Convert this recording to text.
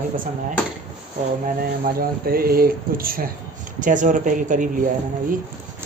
पसंद आए और मैंने अमेज़न पे एक कुछ 600 रुपये के करीब लिया है मैंने अभी।